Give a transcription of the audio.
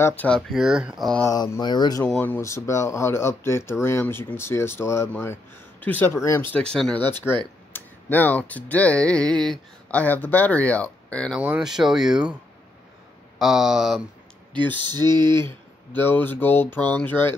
Laptop here. My original one was about how to update the RAM. As you can see, I still have my two separate RAM sticks in there. That's great. Now, today, I have the battery out, and I want to show you. Do you see those gold prongs right